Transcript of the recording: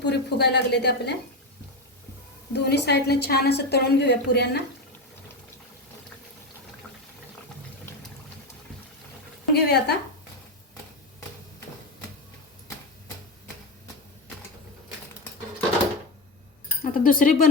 पुरी फुगायला लागले ते आपल्या. दोन्ही साईडने छान असं तळून घेऊया पुऱ्यांना. घेऊया आता. आता दुसरी.